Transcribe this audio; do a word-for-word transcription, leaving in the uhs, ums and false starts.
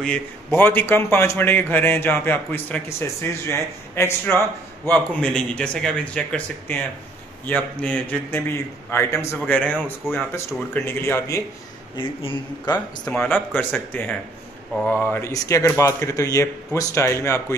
ये बहुत ही कम पाँच मरले के घर हैं जहाँ पे आपको इस तरह की एक्सेसरीज जो हैं एक्स्ट्रा वो आपको मिलेंगी। जैसे कि आप इसे चेक कर सकते हैं, ये अपने जितने भी आइटम्स वगैरह हैं उसको यहाँ पे स्टोर करने के लिए आप ये इनका इस्तेमाल आप कर सकते हैं। और इसकी अगर बात करें तो ये पुश स्टाइल में आपको।